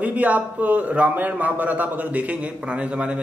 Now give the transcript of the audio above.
अभी भी आप रामायण महाभारत आप अगर देखेंगे, पुराने ज़माने में।